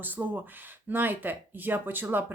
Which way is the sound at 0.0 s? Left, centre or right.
Right.